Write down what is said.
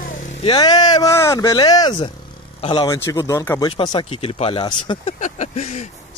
E aí, mano, beleza? Olha lá, o antigo dono acabou de passar aqui, aquele palhaço.